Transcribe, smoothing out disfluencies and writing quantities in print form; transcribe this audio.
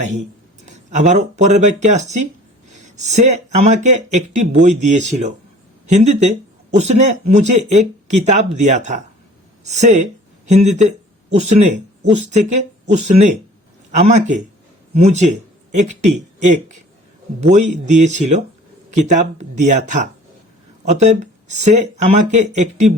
नहीं। আবারও পরের বাক্যে আসছি। সে আমাকে একটি বই দিয়েছিল। হিন্দিতে उसने मुझे एक किताब दिया था। সে হিন্দিতে उसने, উস থেকে उसने, আমাকে মুঝে একটি এক বই দিয়েছিল, কিতাব দিয়া থা। অতএব সে আমাকে একটি